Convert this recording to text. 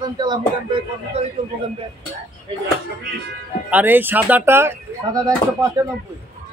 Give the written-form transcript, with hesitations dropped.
আর এই সাদাটা? সাদাটা 195।